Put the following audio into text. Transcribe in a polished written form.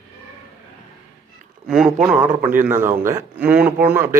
3 பவுன் ஆர்டர் பண்ணியிருந்தாங்க அவங்க. 3 பவுன் அப்படியே.